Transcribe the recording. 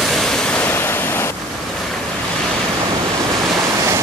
(no speech)